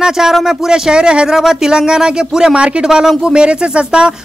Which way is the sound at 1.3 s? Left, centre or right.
Centre.